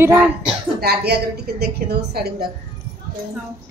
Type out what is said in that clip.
Daddy ଆଗରେ ଟିକେ ଦେଖେଇଦବ ଶାଢ଼ୀ ଗୁଡାକ।